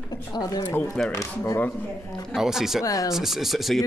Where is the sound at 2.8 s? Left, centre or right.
Left.